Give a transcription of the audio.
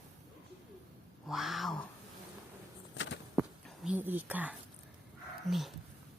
ว้าว นี่อีกค่ะ นี่